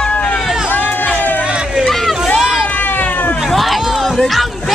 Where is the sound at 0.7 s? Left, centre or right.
Left.